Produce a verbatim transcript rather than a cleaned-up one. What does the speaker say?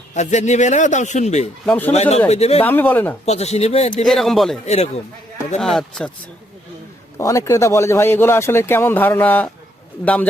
আর যে নিবে না দাম শুনবে, ভাই দাম শুনে চলে যায়, নব্বই দেবে, দামই বলে না, পঁচাশি নেবে, দিবে। এরকম বলে। এরকম। বুঝলেন না? আচ্ছা আচ্ছা, তো অনেক ক্রেতা বলে যে ভাই এগুলো আসলে কেমন ধারণা দাম।